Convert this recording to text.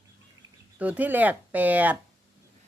ตัวที่แรก8